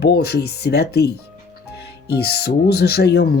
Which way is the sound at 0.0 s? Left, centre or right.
Left.